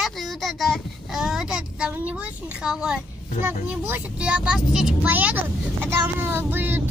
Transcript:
И вот это там не будет никого. Знак не будет, я по встречке поеду, а там будет.